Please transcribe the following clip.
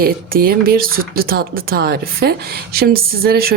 Ettiğim bir sütlü tatlı tarifi. Şimdi sizlere şöyle